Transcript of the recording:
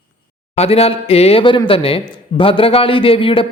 അതിനാൽ ഏവരും തന്നെ ഭദ്രകാളി ദേവിയുടെ